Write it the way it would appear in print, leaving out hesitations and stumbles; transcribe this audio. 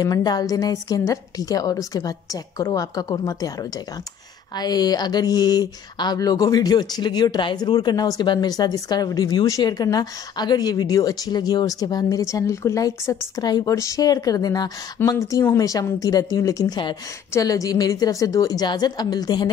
Lemon डाल देना है इसके अंदर, ठीक है। और उसके बाद चेक करो, आपका कोरमा तैयार हो जाएगा। आए, अगर ये आप लोगों को वीडियो अच्छी लगी हो ट्राई ज़रूर करना, उसके बाद मेरे साथ इसका रिव्यू शेयर करना। अगर ये वीडियो अच्छी लगी हो उसके बाद मेरे चैनल को लाइक, सब्सक्राइब और शेयर कर देना। मंगती हूँ, हमेशा मंगती रहती हूँ, लेकिन खैर चलो जी, मेरी तरफ से दो इजाज़त। अब मिलते हैं।